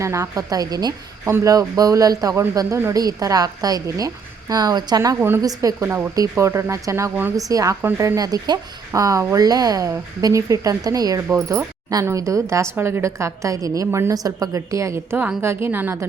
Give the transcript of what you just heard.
ನಾನು ಹಾಕೋತಾ ಇದ್ದೀನಿ. ಒಂದು ಬೌಲಲ್ಲಿ ತೊಗೊಂಡು ಬಂದು ನೋಡಿ ಈ ಥರ ಹಾಕ್ತಾಯಿದ್ದೀನಿ. ಚೆನ್ನಾಗಿ ಒಣಗಿಸ್ಬೇಕು ನಾವು ಟೀ ಪೌಡ್ರನ್ನ. ಚೆನ್ನಾಗಿ ಒಣಗಿಸಿ ಹಾಕ್ಕೊಂಡ್ರೇ ಅದಕ್ಕೆ ಒಳ್ಳೆ ಬೆನಿಫಿಟ್ ಅಂತಲೇ ಹೇಳ್ಬೋದು. ನಾನು ಇದು ದಾಸವಾಳ ಗಿಡಕ್ಕೆ ಹಾಕ್ತಾಯಿದ್ದೀನಿ. ಮಣ್ಣು ಸ್ವಲ್ಪ ಗಟ್ಟಿಯಾಗಿತ್ತು, ಹಂಗಾಗಿ ನಾನು ಅದನ್ನು.